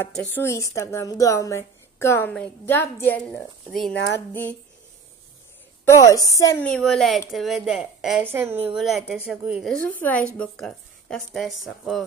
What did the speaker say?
Su Instagram come Gabriel Rinaldi. Poi se mi volete vedere, se mi volete seguire su Facebook, la stessa cosa.